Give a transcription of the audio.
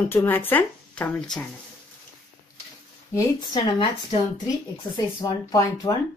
To Maths and Tamil channel. 8th Standard Maths Term 3 Exercise 1.1.